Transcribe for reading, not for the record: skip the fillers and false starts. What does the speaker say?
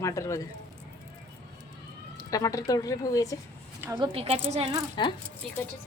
टमाटर बघा, टमाटर तोड रे भाऊ याचे. अगं, पिकाचेच आहे ना? हा. पिकाचेच.